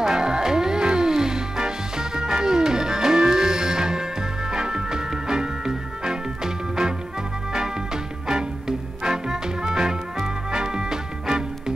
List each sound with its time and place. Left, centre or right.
0.0 s music: centre